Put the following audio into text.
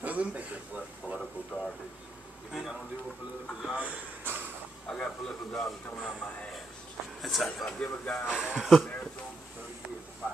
I think it's less political garbage. You think I don't deal with political garbage? I got political garbage coming out of my ass. That's If I give a guy a loan, I'm married to him for 30 years. If I